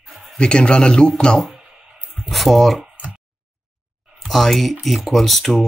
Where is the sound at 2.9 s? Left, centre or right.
Right.